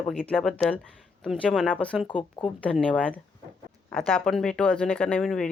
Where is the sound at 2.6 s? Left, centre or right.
Centre.